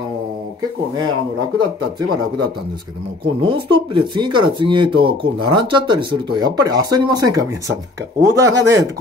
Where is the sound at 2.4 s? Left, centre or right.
Centre.